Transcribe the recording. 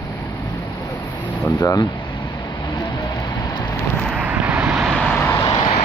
Und dann.